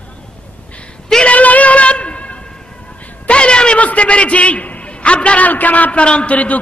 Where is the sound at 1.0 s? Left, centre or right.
Centre.